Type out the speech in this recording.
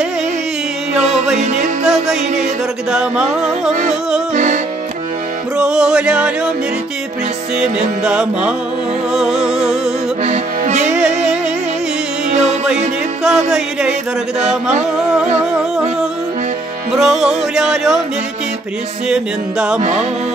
Dėjo vainiką gailiai verkdama, brolelio mirtį prisimindama. Dėjo vainiką gailiai verkdama, brolelio mirtį prisimindama.